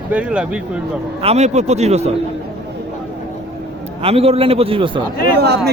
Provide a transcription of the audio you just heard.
বেশি লাগে, 20-25 বছর। আমি 25 বছর, আমি গরু লাইনে 25 বছর। আপনি।